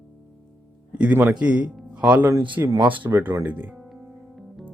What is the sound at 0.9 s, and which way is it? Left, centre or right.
Speech, right.